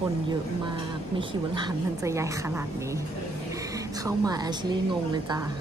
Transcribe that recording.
คนเยอะมาก ไม่คิดว่าร้านมันจะใหญ่ขนาดนี้ เข้ามาแอชลี่งงเลยจ้า